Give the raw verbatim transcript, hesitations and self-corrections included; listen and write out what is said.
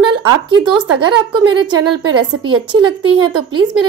आपकी दोस्त। अगर आपको मेरे चैनल पे रेसिपी अच्छी लगती है तो प्लीज़ मेरे